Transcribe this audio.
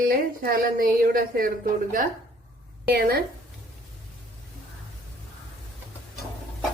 ശകലം നെയ്യൂടെ ചേർത്ത് കൊടുക്കുക. ആണ്.